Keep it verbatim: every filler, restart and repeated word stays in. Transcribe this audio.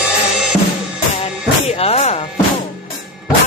And two and three เออ four.